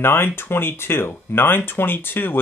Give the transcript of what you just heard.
922. 922.